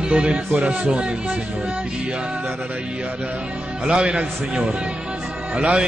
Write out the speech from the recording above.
Del corazón el Señor. Alaben al Señor. Alaben.